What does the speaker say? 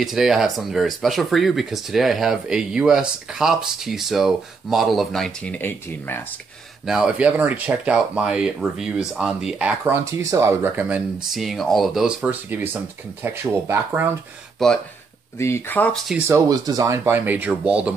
Today I have something very special for you because today I have a U.S. Cops Tiso model of 1918 mask. Now, if you haven't already checked out my reviews on the Akron Tiso, I would recommend seeing all of those first to give you some contextual background. But the Cops Tiso was designed by Major Waldemar.